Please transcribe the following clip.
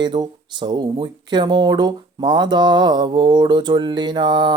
സൗമുഖ്യമോടു മാതാവോടു ചൊല്ലിനാൻ.